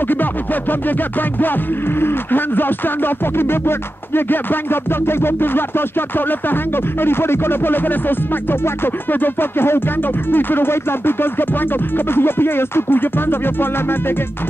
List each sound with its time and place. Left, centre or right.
0.1 s music: left
2.0 s speech: left